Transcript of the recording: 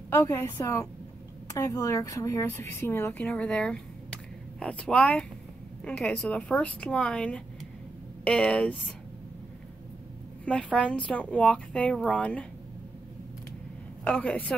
Okay, so I have the lyrics over here, so if you see me looking over there, that's why. Okay, so the first line is, my friends don't walk, they run. Okay, so